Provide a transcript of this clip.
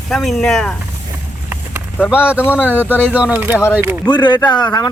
স্বামী না। তোর বাবা তো মনে হয় তোর এই জন্য বিয়ে হারাইবো। বুড় এটা আমার।